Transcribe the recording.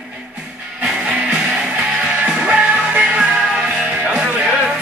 Sounds really good.